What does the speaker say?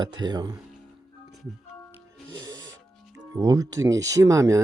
같아요. 우울증이 심하면.